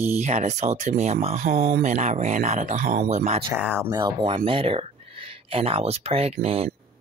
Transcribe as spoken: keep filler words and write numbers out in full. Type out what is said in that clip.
He had assaulted me in my home, and I ran out of the home with my child, Melbourne Metter, and I was pregnant.